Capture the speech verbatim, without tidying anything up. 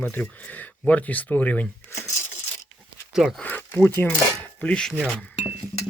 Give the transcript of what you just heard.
Вартість сто гривень. Так, потім плішня.